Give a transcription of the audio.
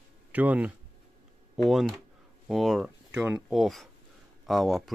Turn on or turn off our.